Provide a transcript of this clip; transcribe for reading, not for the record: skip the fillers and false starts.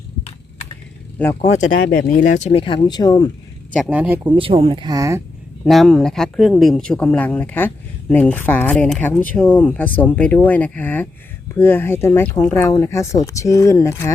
เราก็จะได้แบบนี้แล้วใช่ไหมคะคุณผู้ชม จากนั้นให้คุณผู้ชมนะคะนำนะคะ เครื่องดื่มชูกำลังนะคะ1ฝาเลยนะคะคุณผู้ชมผสมไปด้วยนะคะ เพื่อให้ต้นไม้ของเรานะคะ สดชื่นนะคะ